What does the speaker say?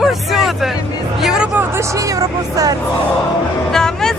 Всюди. Європа в душі, Європа в серці. Да, ми.